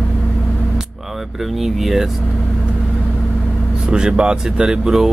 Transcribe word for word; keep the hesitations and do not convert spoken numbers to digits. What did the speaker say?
Máme první výjezd. Služebáci tady budou.